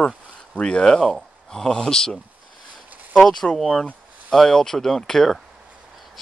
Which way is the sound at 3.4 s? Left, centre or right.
Centre.